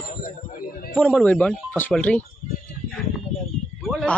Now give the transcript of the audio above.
போன ball white ball, first ball 3.